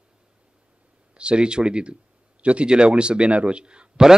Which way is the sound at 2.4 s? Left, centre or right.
Right.